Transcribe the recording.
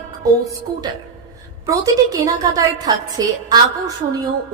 ও scooter. প্রতিটি কেনাকাটায় থাকছে আকর্ষণীয়।